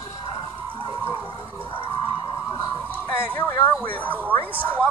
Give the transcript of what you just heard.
And here we are with Grace.